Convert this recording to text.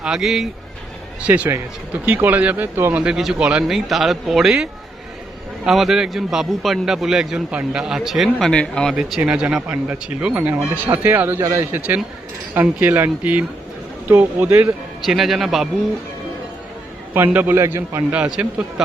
আগেই শেষ হয়ে গেছে। তো কি করা যাবে, তো আমাদের কিছু করার নেই। তারপরে আমাদের একজন বাবু পান্ডা বলে একজন পান্ডা আছেন, মানে আমাদের চেনা জানা পান্ডা ছিল, মানে আমাদের সাথে আরও যারা এসেছেন আঙ্কেল আন্টি, তো ওদের চেনা জানা বাবু পান্ডা বলে একজন পান্ডা আছেন, তো।